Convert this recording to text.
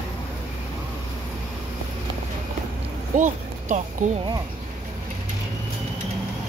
Ub, tos kuv os.